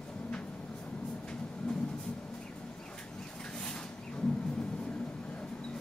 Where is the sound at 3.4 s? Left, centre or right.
Centre.